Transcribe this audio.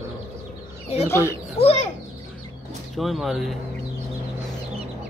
इनको चोंच मार गए।